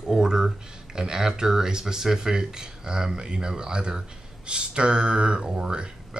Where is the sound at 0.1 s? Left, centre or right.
Centre.